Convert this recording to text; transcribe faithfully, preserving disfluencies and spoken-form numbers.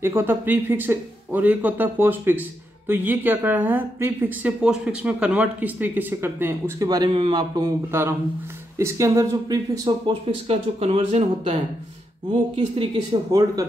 एक होता है प्रीफिक्स और एक होता है पोस्टफिक्स। तो ये क्या कर रहा है, प्रीफिक्स से पोस्टफिक्स में कन्वर्ट किस तरीके से करते हैं उसके बारे में मैं आप लोगों को बता रहा हूँ। इसके अंदर जो प्रीफिक्स और पोस्टफिक्स का जो कन्वर्जन होता है वो किस तरीके से होल्ड करता।